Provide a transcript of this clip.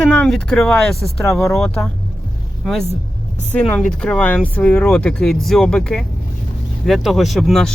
Нам відкриває сестра ворота. Ми з сином відкриваємо свої ротики і дзьобики для того, щоб наш.